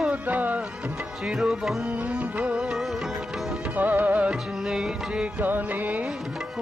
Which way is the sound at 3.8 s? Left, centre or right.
Right.